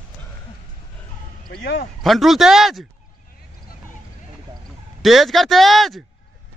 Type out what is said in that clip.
भैया फंटूल तेज तेज कर तेज।